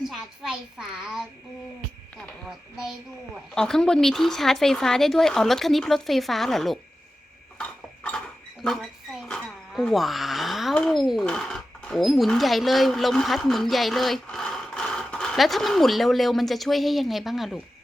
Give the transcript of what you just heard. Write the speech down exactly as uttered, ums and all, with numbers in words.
ชาร์จไฟฟ้ากับรถได้ด้วย อ๋อ ข้างบนมีที่ชาร์จไฟฟ้าได้ด้วย อ๋อ รถคันนี้เป็นรถไฟฟ้าเหรอลูก รถไฟฟ้า ว้าว โอ้หมุนใหญ่เลย ลมพัดหมุนใหญ่เลย แล้วถ้ามันหมุนเร็วๆ มันจะช่วยให้ยังไงบ้างอะลูก?